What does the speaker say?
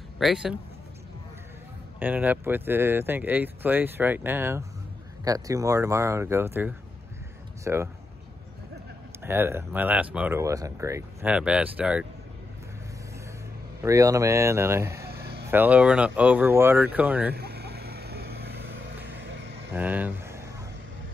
Racing. Ended up with, I think, 8th place right now. Got 2 more tomorrow to go through. So, my last moto wasn't great. Had a bad start. Reeling them in, and I fell over in an overwatered corner. And